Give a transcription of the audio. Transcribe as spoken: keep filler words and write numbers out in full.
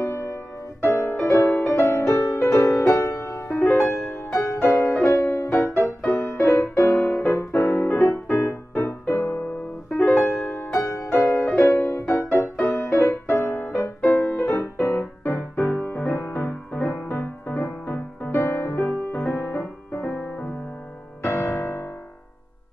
(no speech)